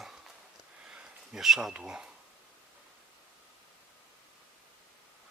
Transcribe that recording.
Mieszadło.